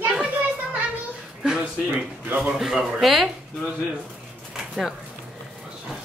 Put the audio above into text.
Yo esto, mami. Yo no sé. Cuidado con los que. ¿Eh? Yo no sé. No.